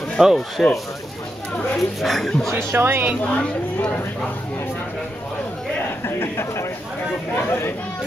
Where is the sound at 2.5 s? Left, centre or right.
Right.